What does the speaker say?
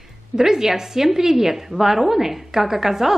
Друзья, всем привет! Вороны, как оказалось,